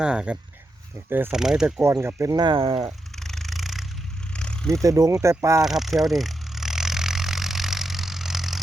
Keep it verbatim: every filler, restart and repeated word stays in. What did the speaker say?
นากันตั้งแต่สมัยแต่ก่อนก็เป็นหน้า มีแต่ดงแต่ป่าครับแถวนี้